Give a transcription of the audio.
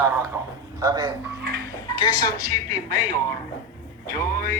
Roto. Sabi, Quezon City Mayor Joy.